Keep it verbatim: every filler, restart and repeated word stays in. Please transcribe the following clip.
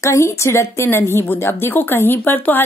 कहीं छिड़कते नन्ही बूंदे। अब देखो कहीं पर तो।